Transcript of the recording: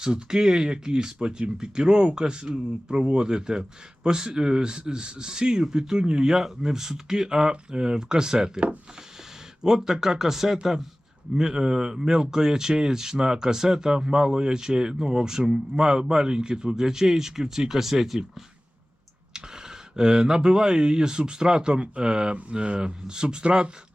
Сутки якісь, потім пікіровка проводите. Сію петунію я не в сутки, а в касети. От така касета, мелкоячеєчна касета, ну, в общем, маленькі тут ячеєчки в цій касеті. Набиваю її субстратом, субстрат.